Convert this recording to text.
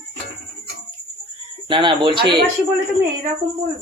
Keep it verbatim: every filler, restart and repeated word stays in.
না না, বলছি। ভালোবাসি বলে তুমি এইরকম বলবে?